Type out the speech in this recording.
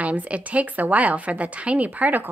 It takes a while for the tiny particles.